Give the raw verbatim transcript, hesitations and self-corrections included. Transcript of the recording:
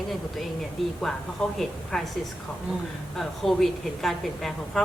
เงินของตัวเองเนี่ยดีกว่า เพราะเขาเห็น crisis ของ อืม เอ่อโควิด เห็นการเปลี่ยนแปลงของครอบ